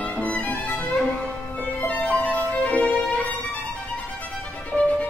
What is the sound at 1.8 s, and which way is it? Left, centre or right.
Violin, left.